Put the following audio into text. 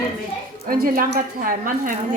Önce Lampertheim, Mannheim.